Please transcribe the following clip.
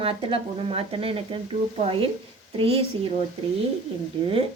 மாற்றலாம் போகணும். மாற்றினா எனக்கு 2.303 into.